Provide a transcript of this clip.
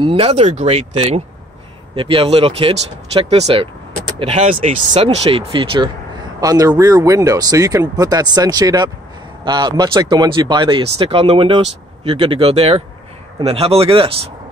Another great thing, if you have little kids, check this out. It has a sunshade feature on the rear window. So you can put that sunshade up, much like the ones you buy that you stick on the windows. You're good to go there. And then have a look at this.